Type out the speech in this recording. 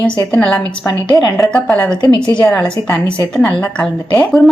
சேர்த்து நல்லா மிக்ஸ் பண்ணிட்டு 2.5 கப் அளவுக்கு மிக்ஸி ஜார் அலசி தண்ணி சேர்த்து நல்லா கலந்துட்டு குருமா.